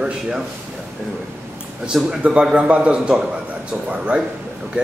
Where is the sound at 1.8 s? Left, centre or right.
Centre.